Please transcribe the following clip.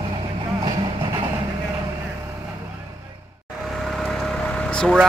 So we're